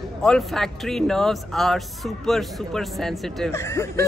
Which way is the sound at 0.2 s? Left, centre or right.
Centre.